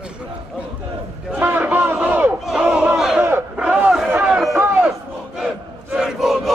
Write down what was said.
Czerwoną! Rozsierpem!